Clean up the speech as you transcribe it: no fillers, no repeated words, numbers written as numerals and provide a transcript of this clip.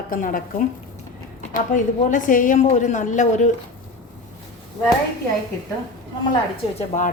നടക്കും. അപ്പോൾ ഇതുപോലെ ചെയ്യുമ്പോൾ ഒരു നല്ല ഒരു വെറൈറ്റി ആയി കിട്ടും. നമ്മൾ അടിച്ചു വെച്ച.